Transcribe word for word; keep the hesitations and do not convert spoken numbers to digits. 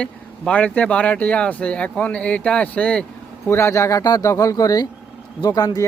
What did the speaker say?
বাড়িতে ভাড়াটিয়া আছে। এখন এটা সে পুরা জায়গাটা দখল করে দোকান দিয়ে।